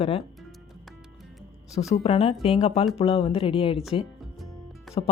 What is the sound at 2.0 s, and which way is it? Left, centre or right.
Speech, left.